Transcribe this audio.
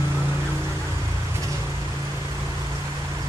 (no speech)